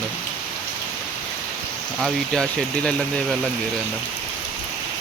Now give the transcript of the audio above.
ആ വീട്ടിൽ ആ ഷെഡിലെല്ലാം ദേ വെള്ളം കയറി കണ്ടോ.